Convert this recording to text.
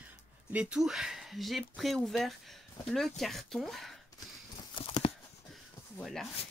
Les tout, j'ai préouvert le carton. Voilà.